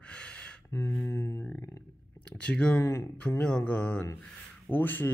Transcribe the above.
지금 분명한 건 옷이.